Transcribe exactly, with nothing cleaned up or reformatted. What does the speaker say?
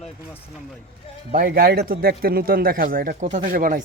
ওয়ালাইকুম আসসালাম ভাই। ভাই, গাড়িটা তো দেখতে নতুন দেখা যায়, এটা কোথা থেকে বানাইছে?